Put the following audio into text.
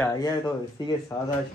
आ गया है। तो इसी के साथ आज।